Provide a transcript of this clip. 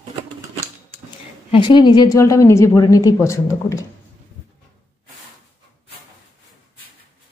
Actually নিজের জলটা আমি নিজে ভরে নিতেই পছন্দ করি।